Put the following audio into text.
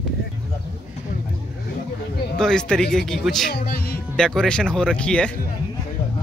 तो इस तरीके की कुछ डेकोरेशन हो रखी है।